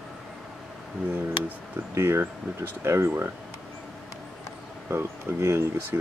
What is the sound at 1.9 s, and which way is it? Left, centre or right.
Speech, right.